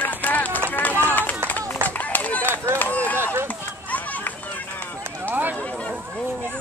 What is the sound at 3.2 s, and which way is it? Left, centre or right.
Run, right.